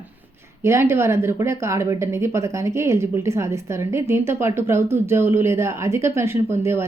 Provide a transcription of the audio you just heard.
ఇలాంటి వారందరూ కూడా ఆడబిడ్డ నిధి పథకానికి ఎలిజిబిలిటీ సాధిస్తారండి. దీంతోపాటు ప్రభుత్వ ఉద్యోగులు లేదా అధిక పెన్షన్ పొందేవారు.